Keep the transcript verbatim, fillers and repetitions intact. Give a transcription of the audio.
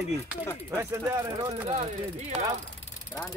Dovresti andare, Roller, via. Grande.